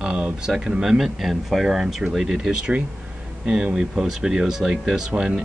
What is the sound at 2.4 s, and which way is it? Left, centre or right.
Speech, centre.